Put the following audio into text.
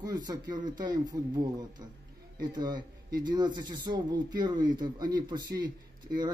Кончится первый тайм футбола. Это и 12 часов был первый, это они почти.